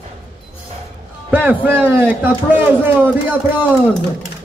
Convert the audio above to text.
Perfect! Applauso, big applause!